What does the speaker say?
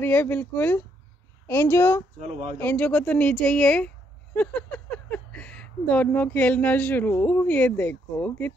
ये बिल्कुल एंजो, चलो भाग जाओ। एंजो को तो नीचे ही है। दोनों खेलना शुरू। ये देखो।